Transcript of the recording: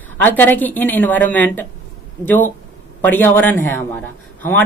आगे कह रहा है कि इन एनवायरनमेंट, जो पर्यावरण है हमारा, हमारे।